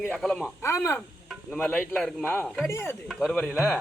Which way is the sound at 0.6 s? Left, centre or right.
Left.